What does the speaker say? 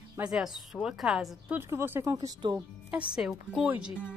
Mas é a sua casa, tudo que você conquistou é seu. Cuide.